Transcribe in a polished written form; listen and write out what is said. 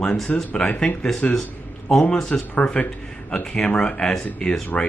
Lenses, but I think this is almost as perfect a camera as it is right.